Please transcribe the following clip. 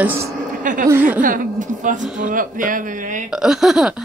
Bus blew up the other day.